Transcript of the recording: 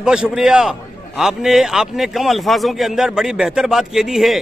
बहुत शुक्रिया, आपने कम अल्फाजों के अंदर बड़ी बेहतर बात कह दी है।